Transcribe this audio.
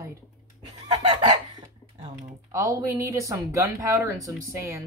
I don't know. All we need is some gunpowder and some sand.